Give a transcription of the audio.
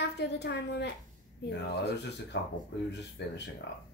After the time limit. No, it was just a couple. It was just finishing up.